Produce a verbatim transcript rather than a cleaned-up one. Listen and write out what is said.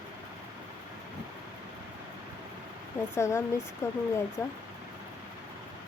हे सगळं मिक्स करून घ्यायचं.